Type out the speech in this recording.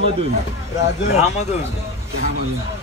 10मधून.